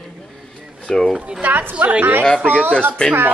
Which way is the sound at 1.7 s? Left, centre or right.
Right.